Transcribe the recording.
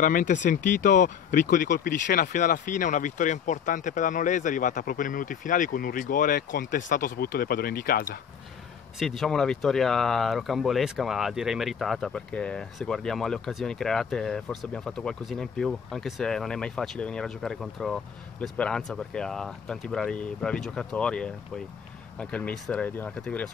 Veramente sentito, ricco di colpi di scena fino alla fine, una vittoria importante per la Nolese, arrivata proprio nei minuti finali con un rigore contestato soprattutto dai padroni di casa. Sì, diciamo una vittoria rocambolesca, ma direi meritata, perché se guardiamo alle occasioni create forse abbiamo fatto qualcosina in più, anche se non è mai facile venire a giocare contro l'Esperanza perché ha tanti bravi, bravi giocatori e poi anche il mister è di una categoria.